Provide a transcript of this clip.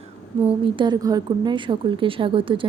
মৌমিতার ঘরকন্যায় সকলকে স্বাগত।